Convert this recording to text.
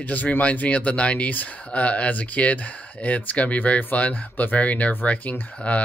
It just reminds me of the 90s as a kid. It's going to be very fun, but very nerve-wracking.